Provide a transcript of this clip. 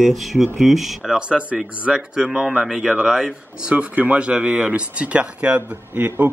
Alors ça, c'est exactement ma Mega Drive, sauf que moi j'avais le stick arcade et